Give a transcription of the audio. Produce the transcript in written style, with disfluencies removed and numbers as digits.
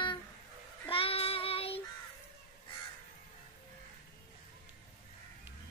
Bye.